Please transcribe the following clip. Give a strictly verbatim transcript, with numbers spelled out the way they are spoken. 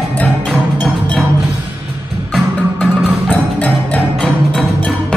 (no speech)